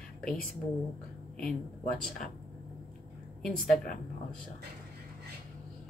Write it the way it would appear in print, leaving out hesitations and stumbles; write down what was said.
Facebook, and WhatsApp. Instagram also.